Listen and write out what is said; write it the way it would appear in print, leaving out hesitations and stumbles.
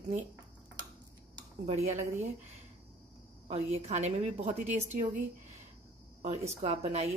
इतनी बढ़िया लग रही है और ये खाने में भी बहुत ही टेस्टी होगी। और इसको आप बनाइए।